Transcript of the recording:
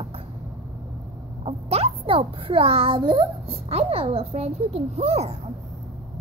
Oh, that's no problem. I know a friend who can help.